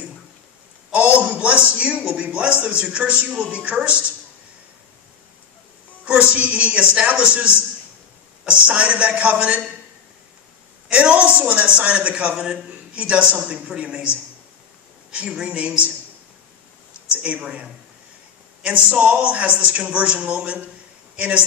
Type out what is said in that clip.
All who bless you will be blessed. Those who curse you will be cursed. Of course, he establishes a sign of that covenant. And also in that sign of the covenant, he does something pretty amazing. He renames him to Abraham. And Saul has this conversion moment in his